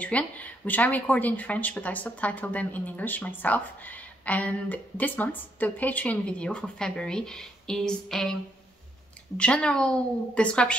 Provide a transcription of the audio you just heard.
Patreon, which I record in French, but I subtitle them in English myself. And this month, the Patreon video for February is a general description.